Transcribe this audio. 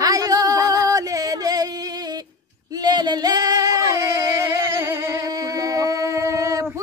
Ayo lele lele le.